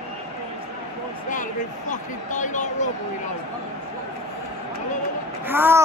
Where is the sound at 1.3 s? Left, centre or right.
Left.